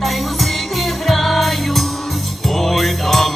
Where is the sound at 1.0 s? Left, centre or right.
Centre.